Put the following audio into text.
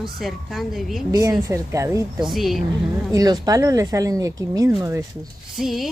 Cercando y bien. Bien cercadito. Sí. Y los palos le salen de aquí mismo, de sus... Sí.